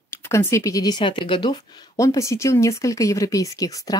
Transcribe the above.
В конце 50-х годов он посетил несколько европейских стран.